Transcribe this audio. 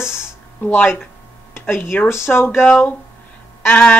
Like a year or so ago, and